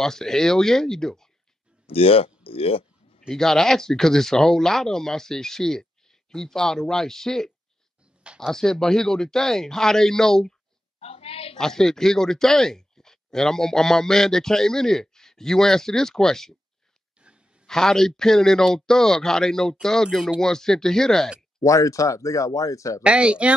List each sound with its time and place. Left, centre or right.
0.0 s speech: centre
3.3 s speech: centre
11.5 s speech: centre
17.6 s speech: centre
21.6 s speech: left
23.0 s speech: right